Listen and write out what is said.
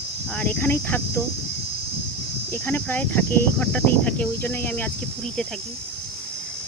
আর এখানেই থাকতো, এখানে প্রায় থাকে, এই ঘরটাতেই থাকে, ওই জন্যই আমি আজকে পুরীতে থাকি।